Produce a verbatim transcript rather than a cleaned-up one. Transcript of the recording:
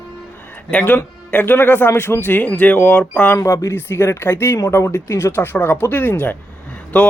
একজন একজনের কাছে আমি শুনছি যে ওর পান বা বিড়ি সিগারেট খাইতেই মোটামুটি তিনশো চারশো টাকা প্রতিদিন যায়। তো।